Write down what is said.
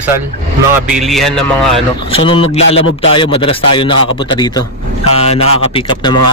Mga bilihan ng mga ano. So nung naglalamove tayo, madalas tayo nakakapunta dito. Nakaka-pick up ng mga